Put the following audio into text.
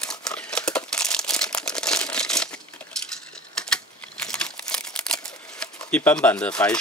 一般版的白。